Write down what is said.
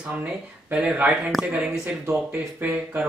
सामने पहले right hand से करेंगे, सिर्फ दो ऑक्टेव पे।